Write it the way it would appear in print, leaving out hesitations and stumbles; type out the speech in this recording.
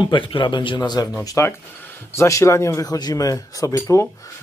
Pompę, która będzie na zewnątrz, tak? Zasilaniem wychodzimy sobie tu.